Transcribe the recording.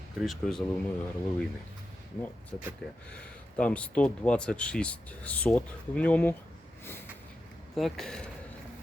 Кришкою заливної горловини. Ну, це таке. Там 126 сот в ньому. Так.